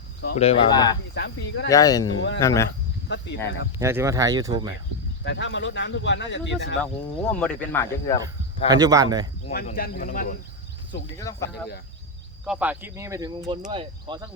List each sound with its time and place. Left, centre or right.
0.3 s speech: centre
1.1 s speech: left
1.7 s speech: centre
2.1 s speech: left
2.4 s speech: centre
3.8 s speech: centre
5.2 s speech: left
7.3 s speech: centre
8.2 s speech: centre
9.5 s speech: left
11.2 s speech: centre
12.5 s speech: centre